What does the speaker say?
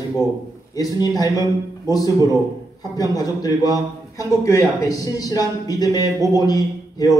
예수님 닮은 모습으로 화평 가족들과 한국교회 앞에 신실한 믿음의 모본이 되어.